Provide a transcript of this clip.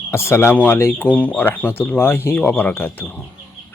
আসসালামু আলাইকুম রহমতুল্লাহি ওবারাকাতুহু।